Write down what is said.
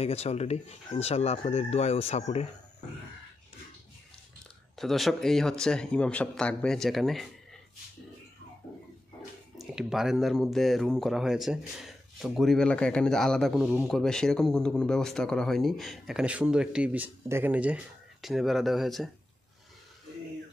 গেছে অলরেডি, ইনশাল্লাহ আপনাদের দোয়া ও সাপোর্টে। তো দর্শক, এই হচ্ছে ইমাম সাহেব থাকবে যেখানে একটি বারান্দার মধ্যে রুম করা হয়েছে। তো গরিব এলাকা, এখানে যে আলাদা কোনো রুম করবে সেরকম কিন্তু কোনো ব্যবস্থা করা হয়নি। এখানে সুন্দর একটি দেখেন এই যে টিনের বেড়া দেওয়া হয়েছে।